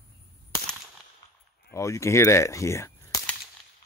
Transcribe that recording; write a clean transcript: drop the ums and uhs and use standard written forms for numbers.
Oh, you can hear that. Yeah.